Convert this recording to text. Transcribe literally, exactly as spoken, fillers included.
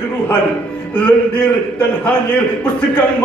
Keruhan, lendir dan hanyir bersegang.